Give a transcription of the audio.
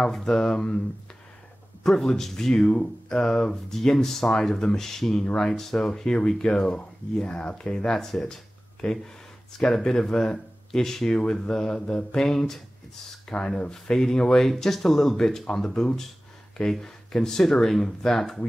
The privileged view of the inside of the machine, right? So here we go. Yeah, okay, that's it. Okay, it's got a bit of an issue with the paint. It's kind of fading away just a little bit on the boots. Okay, considering that we